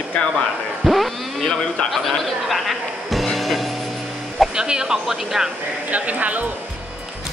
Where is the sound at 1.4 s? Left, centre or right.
Centre.